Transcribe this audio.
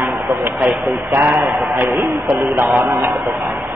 បន្ទប់សេដ្ឋីស្ទូចកែសេដ្ឋីអីក៏លឺល្អណាស់បន្ទប់ហើយ។